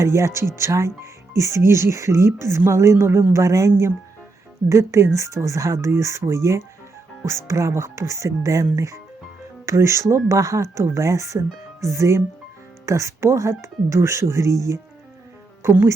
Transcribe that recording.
Гарячий чай і свіжий хліб з малиновим варенням. Дитинство згадую своє у справах повсякденних. Пройшло багато весен, зим, та спогад душу гріє. Комусь.